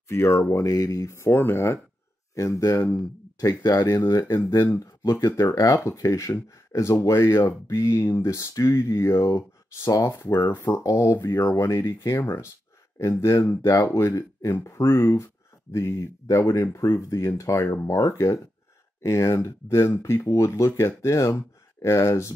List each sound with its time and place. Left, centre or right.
0.1 s speech: left
1.1 s speech: left
2.3 s speech: left
3.0 s speech: left
3.8 s speech: left
4.5 s speech: left
5.1 s speech: left